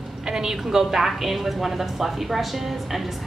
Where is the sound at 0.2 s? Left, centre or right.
Centre.